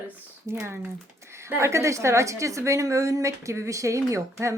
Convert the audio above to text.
Yani. Belki de Arkadaşlar açıkçası benim övünmek gibi bir şeyim yok. Hem